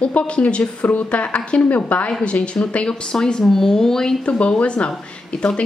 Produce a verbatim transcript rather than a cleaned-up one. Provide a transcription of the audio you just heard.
Um pouquinho de fruta. Aqui no meu bairro, gente, não tem opções muito boas, não. Então tem